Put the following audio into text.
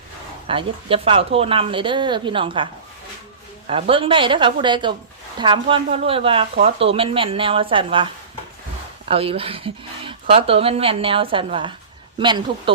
ค่ะอย่าเฝ้าโทรนำเลยเด้อพี่น้องค่ะ ค่ะเบิ้งได้เด้อค่ะ ผู้ใดก็ถามพรพ่อรวยว่าขอตัวแม่นๆแนวว่าสั่นว่า เอาอีกแล้ว ขอตัวแม่นๆแนวสั่นว่า แม่นทุกตัว